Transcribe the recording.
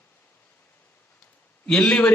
ಎಲ್ಲಿವರೆಗೆ?